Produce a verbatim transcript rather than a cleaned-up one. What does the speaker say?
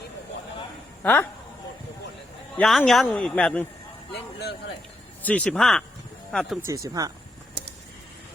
ฮะ ยังยังอีกแมตช์หนึ่ง เล่นเลิกเท่าไหร่ สี่สิบห้าห้าทุ่มสี่สิบห้า